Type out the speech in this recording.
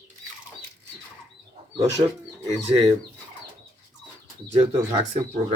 দর্শক, এই যে যেহেতু ভ্যাকসিন প্রোগ্রাম।